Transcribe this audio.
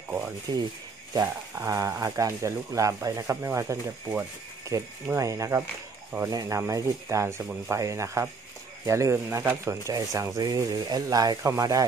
ก่อนที่จะอาการจะลุกลามไปนะครับ ไม่ว่าท่านจะปวดเข็ดเมื่อยนะครับขอแนะนำให้รีบทานสมุนไพรนะครับ อย่าลืมนะครับสนใจสั่งซื้อหรือ add ไลน์เข้ามาได้